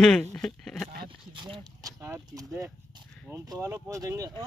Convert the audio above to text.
साथ खींच दे, साथ खींच दे, ओम वालो पोज देंगे।